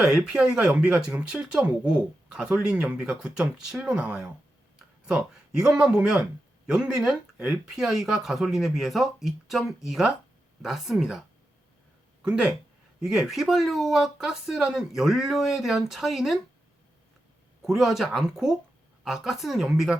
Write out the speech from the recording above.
LPI가 연비가 지금 7.5고 가솔린 연비가 9.7로 나와요. 그래서 이것만 보면 연비는 LPI가 가솔린에 비해서 2.2가 낮습니다. 근데 이게 휘발유와 가스라는 연료에 대한 차이는 고려하지 않고, 아, 가스는 연비가